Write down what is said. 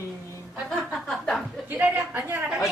기다려. 언니 하나.